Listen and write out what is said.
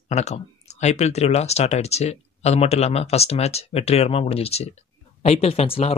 வணக்கம். ஐபிஎல் திருவிழா ஸ்டார்ட் ஆயிடுச்சு. அது மட்டும் இல்லாமல் ஃபஸ்ட் மேட்ச் வெற்றிகரமாக முடிஞ்சிருச்சு. ஐபிஎல் ஃபேன்ஸ்லாம்.